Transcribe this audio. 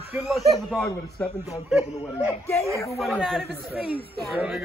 Good luck to the photographer to step in dog poop in the wedding. Get your phone out of his face.